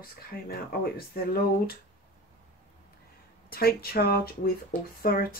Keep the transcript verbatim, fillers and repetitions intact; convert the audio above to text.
Came out. Oh, it was the Lord. Take charge with authority.